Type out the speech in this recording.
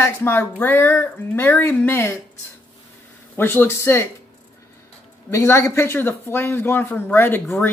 My rare Merry Mint, which looks sick. Because I can picture the flames going from red to green.